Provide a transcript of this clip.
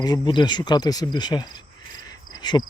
Вже буде шукати собі ще, щоб.